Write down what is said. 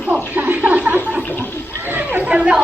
6ค่ะ